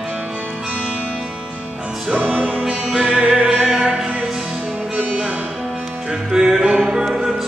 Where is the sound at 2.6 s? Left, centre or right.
Right.